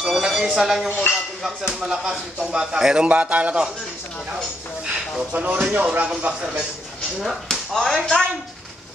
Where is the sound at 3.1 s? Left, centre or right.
Right.